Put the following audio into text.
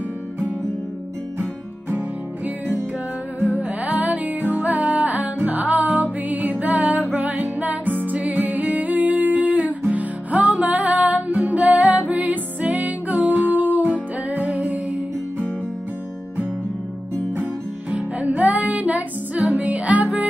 You go anywhere and I'll be there right next to you. Hold my hand every single day and lay next to me every